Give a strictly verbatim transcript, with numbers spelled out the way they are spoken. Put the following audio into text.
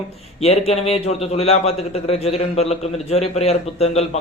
ஏற்கனவே ஜோதிட தொழிலாக பார்த்துக்கிட்டு இருக்கிற ஜோதிட நண்பர்களுக்கும் இந்த ஜோதி பரிகார புத்தகங்கள்.